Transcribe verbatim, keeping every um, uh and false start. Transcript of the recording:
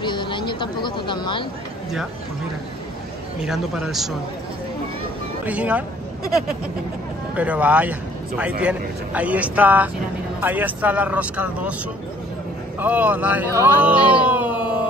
Del año tampoco está tan mal. Ya, pues mira, mirando para el sol. Original. Pero vaya, ahí tiene, ahí está, ahí está el arroz caldoso. Oh, la, oh.